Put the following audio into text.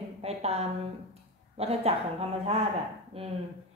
ไปตาม วัฏจักรของธรรมชาติอ่ะ